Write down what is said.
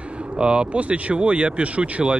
После чего я пишу человеку.